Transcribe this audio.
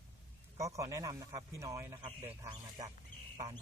ก็ขอแนะนำนะครับพี่น้อยนะครับ เดินทางมาจากปราน